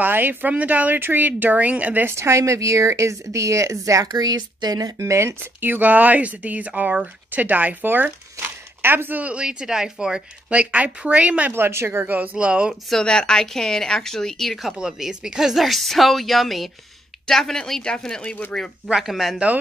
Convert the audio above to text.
Buy from the Dollar Tree during this time of year is the Zachary's Thin Mints. You guys, these are to die for. Absolutely to die for. Like, I pray my blood sugar goes low so that I can actually eat a couple of these because they're so yummy. Definitely, definitely would recommend those.